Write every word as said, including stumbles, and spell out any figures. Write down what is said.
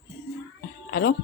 Alo.